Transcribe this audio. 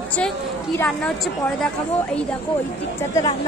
হচ্ছে কি রান্না হচ্ছে পরে দেখাবো। এই দেখো ওই দিকটাতে রান্না।